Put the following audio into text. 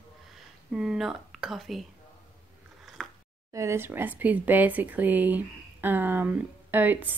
Not coffee. So this recipe is basically oats.